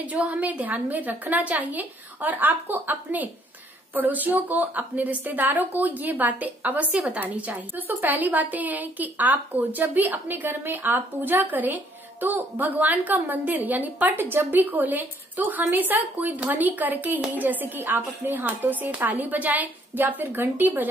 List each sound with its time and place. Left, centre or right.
0.0 s a woman's voice: centre